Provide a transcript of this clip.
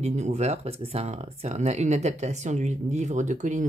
Hoover, parce que c'est une adaptation du livre de Colleen.